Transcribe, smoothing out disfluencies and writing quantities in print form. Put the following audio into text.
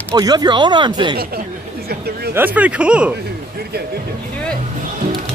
Oh, you have your own arm thing. He's got the real That's pretty cool. Do it again, do it again. You do it.